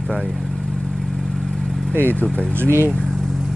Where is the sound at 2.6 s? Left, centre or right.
Right.